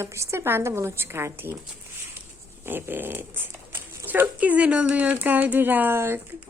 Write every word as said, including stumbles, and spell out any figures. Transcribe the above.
Yapıştır, ben de bunu çıkartayım. Evet. Çok güzel oluyor kaydırak.